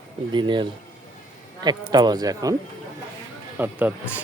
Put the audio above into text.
দিনের 1টা বাজে এখন, অর্থাৎ।